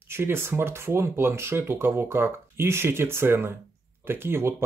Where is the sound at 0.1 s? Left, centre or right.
Right.